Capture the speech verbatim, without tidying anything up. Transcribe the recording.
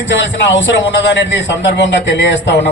అవసరం ఉన్నదనేది సందర్భంగా తెలియజేస్తా ఉన్నాం.